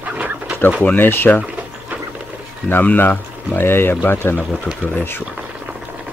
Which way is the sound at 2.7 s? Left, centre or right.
Left.